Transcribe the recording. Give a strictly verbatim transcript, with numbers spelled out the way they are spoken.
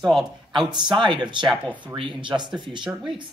Installed outside of Chapel three in just a few short weeks.